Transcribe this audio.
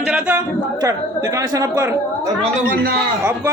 চালা তো, ছাড়, তুই কানেকশন অফ কর। বন্ধ কর না। অফ কর।